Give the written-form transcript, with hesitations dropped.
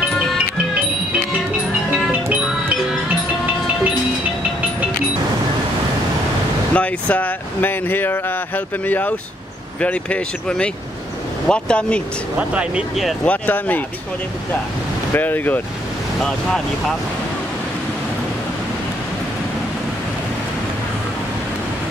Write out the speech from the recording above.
Nice men here helping me out, very patient with me. What a meat. What I meat, yes. What a meat. Very good. ใช่มีครับ.